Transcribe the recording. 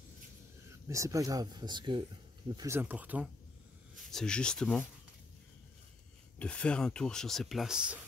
Mais c'est pas grave, parce que le plus important, c'est justement de faire un tour sur ces places.